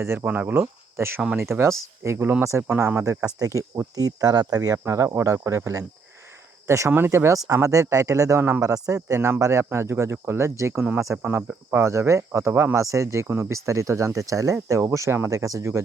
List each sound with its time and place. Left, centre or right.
0.3 s speech: right
2.6 s speech: right
3.3 s speech: right
4.9 s speech: right
6.9 s speech: right
7.4 s speech: right
8.4 s speech: right
8.6 s speech: right
9.4 s speech: right